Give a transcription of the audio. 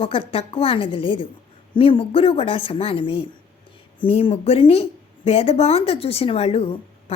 ఒకరు తక్కువ అన్నది లేదు. మీ ముగ్గురు కూడా సమానమే. మీ ముగ్గురిని భేదభావంతో చూసిన వాళ్ళు.